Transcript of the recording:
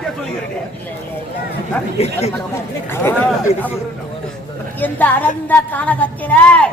சொல்லுகிறேன். இந்த அடர்ந்த கானகத்தில.